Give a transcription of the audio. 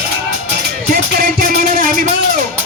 शेतकऱ्यांच्या मालाला हमी भाव.